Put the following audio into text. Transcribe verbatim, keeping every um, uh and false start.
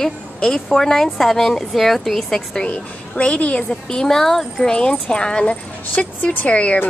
eight four nine seven zero three six three. Lady is a female gray and tan Shih Tzu Terrier.